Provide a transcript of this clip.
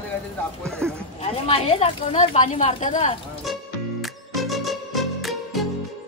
अरे माहे दाखवणार पाणी मारतात.